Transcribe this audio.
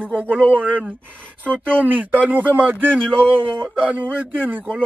Kankan lọ́wọ́ ọ̀rẹ́ mi. So tell me, ta ni mo fẹ́ máa gain lọ́wọ́ wọn? Ta ni mo fẹ́ gain nǹkan lọ́wọ́?